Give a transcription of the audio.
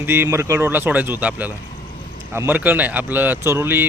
मरकळ रोडला सोडायचं होतं आपल्याला. मरकळ नाही, आपलं चऱ्होली.